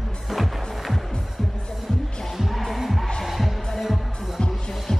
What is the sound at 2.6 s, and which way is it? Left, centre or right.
Music, centre.